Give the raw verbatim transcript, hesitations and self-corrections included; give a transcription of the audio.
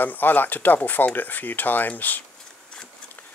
Um, I like to double fold it a few times.